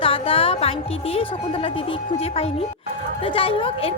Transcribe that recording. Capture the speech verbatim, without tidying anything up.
দাদা, বাঙ্কি দি, শকুন্তলা দিদি খুঁজে পাইনি। তো যাই হোক, এর।